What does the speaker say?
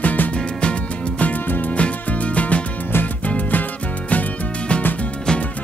(no speech)